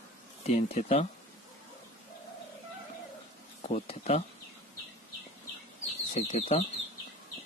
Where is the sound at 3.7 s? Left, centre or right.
Left.